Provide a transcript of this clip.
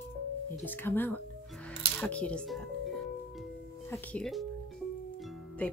They just come out. How cute is that? How cute. They